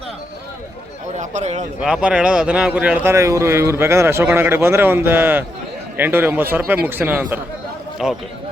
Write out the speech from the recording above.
ಅವ್ರ ವ್ಯಾಪಾರ ಹೇಳೋದು. ವ್ಯಾಪಾರ ಹೇಳೋದು 14 ಹೇಳ್ತಾರೆ ಇವರು. ಇವ್ರು ಬೇಕಂದ್ರೆ ಅಶೋಕಣ್ಣ ಕಡೆ ಬಂದರೆ ಒಂದು 8,500-9,000 ರೂಪಾಯಿ ಮುಗಿಸಿನ ಅಂತಾರೆ. ಓಕೆ.